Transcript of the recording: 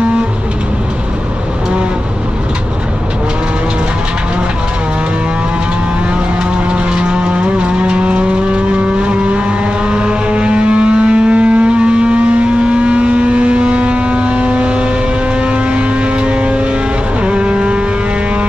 (no speech)